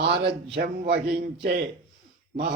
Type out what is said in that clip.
సారథ్యం వహించే.